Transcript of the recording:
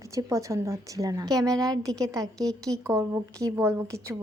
কিছু পছন্দ হচ্ছিল না। ক্যামেরার দিকে তাকিয়ে কি করব কি বলবো কিছু।